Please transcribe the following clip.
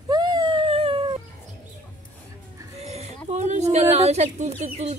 অনুষ্কা লাল শাক তুলতে তুলতে।